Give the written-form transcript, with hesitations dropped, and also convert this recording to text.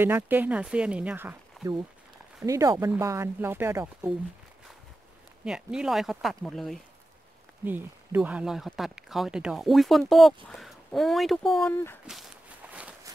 นะเก้นาเซียนี่เนี่ยค่ะ ดู อันนี้ดอกบานๆเราไปเอาดอกตูม เนี่ย นี่รอยเขาตัดหมดเลย นี่ดูค่ะรอยเขาตัดเขาแต่ดอก อุ้ยฝนตก โอ้ยทุกคน